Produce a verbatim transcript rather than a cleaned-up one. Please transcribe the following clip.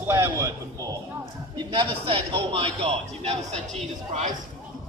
Swear word before. You've never said, oh my God. You've never said Jesus Christ.